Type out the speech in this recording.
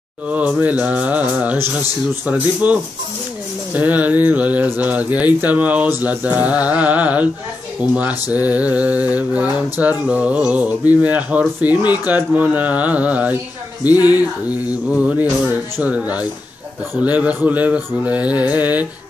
מלך. יש לך סידור ספרדי פה? כי היית מעוז לדל ומעשה ביום צר לו בימי חורפי מקדמוני ביבוני שוררי וכולי וכולי וכולי.